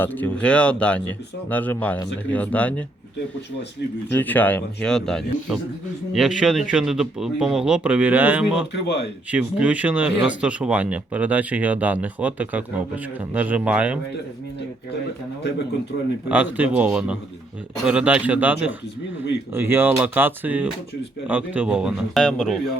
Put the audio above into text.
Геодані. Нажимаємо на геодані. І в тебе почалась слідуюча Включаємо геодані. Якщо нічого не допомогло, перевіряємо, чи включене розташування. Передача геоданих. От така кнопочка. Нажимаємо. Зміна відкривається нова Тебе зміна. контрольний період Активовано. 24 години. Передача даних Почав ти зміну, виїхав. геолокації Поїхав через 5 годин. активована. Маємо рух. Я.